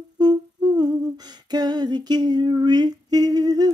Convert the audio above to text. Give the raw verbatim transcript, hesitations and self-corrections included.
Gotta get rid of.